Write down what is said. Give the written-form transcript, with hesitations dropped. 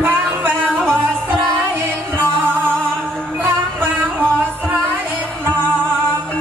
Bambang Wasraina, Bambang Wasraina.